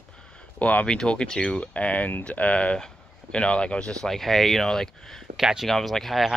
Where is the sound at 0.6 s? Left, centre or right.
Left.